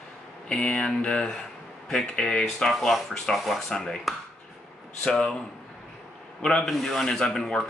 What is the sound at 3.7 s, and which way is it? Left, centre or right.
Speech, centre.